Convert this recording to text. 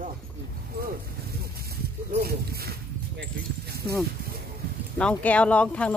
นู่น น้องแก้วร้องทาง